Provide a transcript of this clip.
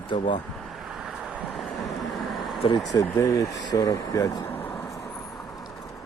39 45.